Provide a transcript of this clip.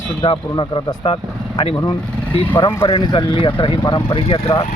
सुद्धा पूर्ण करत असतात आणि म्हणून ही परंपरेने चाललेली यात्रा, ही पारंपरिक यात्रा.